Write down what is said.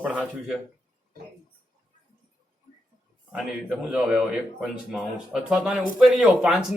પણ સાચું છે. આની રીતે શું જવાબ આવ્યો? એક પંચમાંશ. અથવા તો આને ઉપર લ્યો, પાંચ.